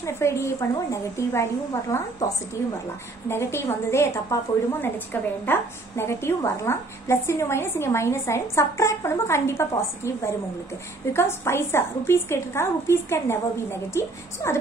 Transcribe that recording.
FIDI பண்ணுவோம். Negative வேல்யூவும் வரலாம், பாசிட்டிவும் வரலாம். நெகட்டிவ் வந்ததே தப்பாக போயிடுமோ நினச்சிக்க வேண்டாம். நெகட்டிவும் வரலாம். ப்ளஸ் இன்னும் மைனஸ், இங்கே மைனஸ் ஆயிடும். சப்ட்ராக்ட் பண்ணும்போது கண்டிப்பாக பாசிட்டிவ் வரும் உங்களுக்கு. Because paisa rupees கேட்டிருக்காங்க, rupees can never be negative. So அது.